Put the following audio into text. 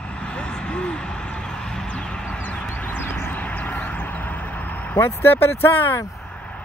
One step at a time.